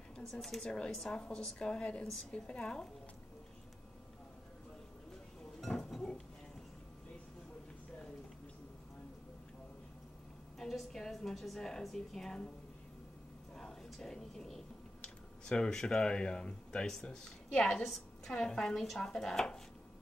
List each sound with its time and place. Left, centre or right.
0.1 s speech: centre
5.6 s clink: centre
10.6 s a woman's voice: centre
13.8 s a sound: centre
15.4 s speech: centre
17.8 s a woman's voice: centre